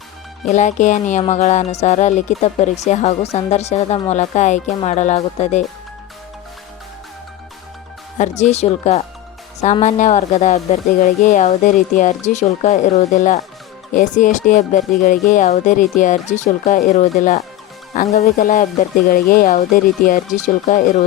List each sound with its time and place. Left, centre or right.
0.5 s speech: left
8.2 s speech: left